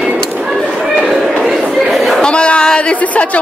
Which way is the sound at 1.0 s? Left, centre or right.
Centre.